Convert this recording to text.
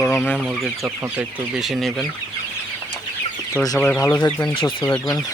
গরমে মুরগির যত্নটা একটু বেশি নেবেন। তো সবাই ভালো থাকবেন, সুস্থ থাকবেন।